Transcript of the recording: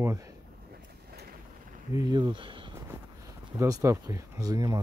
Вот. И едут доставкой заниматься.